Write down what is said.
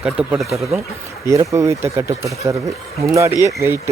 கட்டுப்படுத்துறதும் இறப்பு விகிதத்தை கட்டுப்படுத்துறது, முன்னாடியே வெயிட்டு.